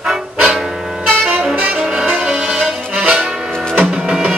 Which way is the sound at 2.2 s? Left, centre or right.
Centre.